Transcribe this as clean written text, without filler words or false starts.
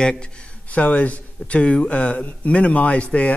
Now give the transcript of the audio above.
So as to minimise their